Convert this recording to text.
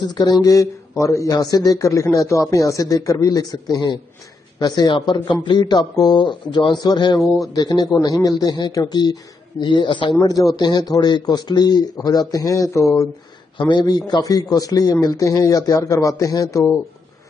करेंगे और यहाँ से देखकर लिखना है तो आप यहाँ से देखकर भी लिख सकते हैं। वैसे यहाँ पर कंप्लीट आपको जो आंसर है वो देखने को नहीं मिलते हैं, क्योंकि ये असाइनमेंट जो होते हैं थोड़े कॉस्टली हो जाते हैं, तो हमें भी काफ़ी कॉस्टली ये मिलते हैं या तैयार करवाते हैं, तो।